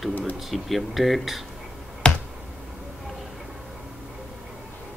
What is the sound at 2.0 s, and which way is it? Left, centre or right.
Finger snapping, centre.